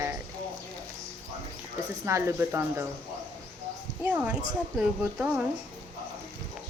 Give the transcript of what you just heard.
This is not Louboutin though. Yeah, it's not Louis Vuitton.